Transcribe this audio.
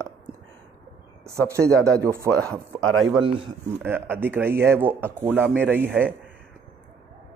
सबसे ज़्यादा जो अराइवल अधिक रही है वो अकोला में रही है।